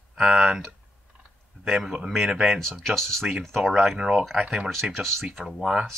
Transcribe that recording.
And then we've got the main events of Justice League and Thor Ragnarok. I think I'm going to save Justice League for last.